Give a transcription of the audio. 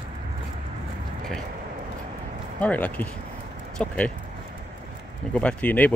Okay. All right, Lucky. It's okay. Let me go back to your neighborhood.